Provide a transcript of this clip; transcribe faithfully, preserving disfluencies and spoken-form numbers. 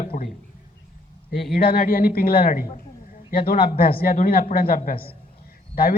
नाकपुडी, हे इडा नाडी आणि पिंगला नाडी या दोन अभ्यास, या दोन्ही नाकपुड्यांचा अभ्यास. डावी.